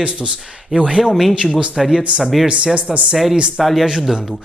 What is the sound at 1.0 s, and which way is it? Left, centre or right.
Speech, centre.